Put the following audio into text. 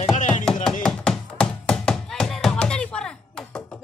Record ஆயிடுதுடா டேய். ஒத்தடி போறேன்.